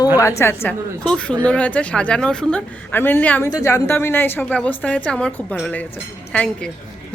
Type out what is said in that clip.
ও আচ্ছা আচ্ছা, খুব সুন্দর হয়েছে, সাজানো সুন্দর। আর মেনলি আমি তো জানতামই না এসব ব্যবস্থা হয়েছে, আমার খুব ভালো লেগেছে। Thank you.